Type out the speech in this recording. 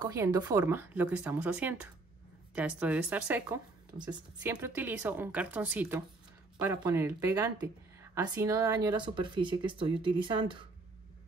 Cogiendo forma lo que estamos haciendo. Ya esto debe estar seco, entonces siempre utilizo un cartoncito para poner el pegante, así no daño la superficie que estoy utilizando.